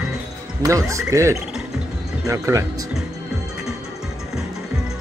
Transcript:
Nuts, good. Now collect.